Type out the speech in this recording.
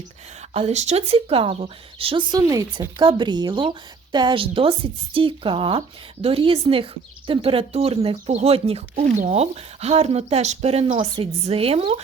Але що цікаво, що суниця Кабріло теж досить стійка до різних температурних погодних умов, гарно теж переносить зиму.